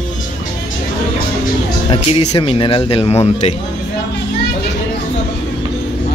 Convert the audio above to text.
Aquí dice Mineral del Monte.